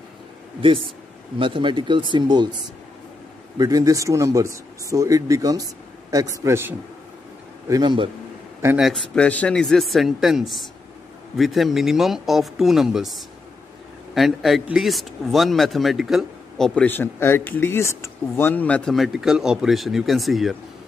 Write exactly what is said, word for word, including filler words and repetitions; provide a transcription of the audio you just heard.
This mathematical symbols between these two numbers, so it becomes expression. Remember, an expression is a sentence with a minimum of two numbers and at least one mathematical operation. At least one mathematical operation, you can see here.